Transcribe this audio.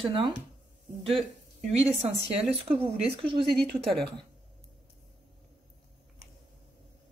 Maintenant, de huile essentielle, ce que vous voulez, ce que je vous ai dit tout à l'heure.